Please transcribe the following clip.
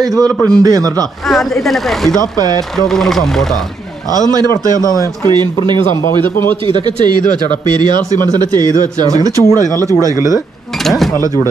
ഇതുപോലെ പ്രിന്റ് ചെയ്യുന്ന കേട്ടോ. ഇതാ പാറ്റ് ഡോഗ് എന്നുള്ള സംഭവം കേട്ടാ. അതൊന്നും അതിന്റെ പ്രത്യേകത എന്താണ്? സ്ക്രീൻ പ്രിന്റിങ് സംഭവം. ഇതിപ്പോ ഇതൊക്കെ ചെയ്ത് വെച്ചാട്ടാ, പെരിയാർ സിമന്റ്സിന്റെ ചെയ്ത് വെച്ചാണ്. ഇത് ചൂടായി, നല്ല ചൂടായിരിക്കും ഇത്. നല്ല ചൂടായി.